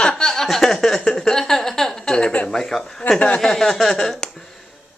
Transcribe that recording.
Do a bit of makeup.